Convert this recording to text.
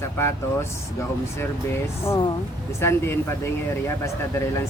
Sapatos, ga home service. Oo. Bisan diin pa din nga area, basta diri lang.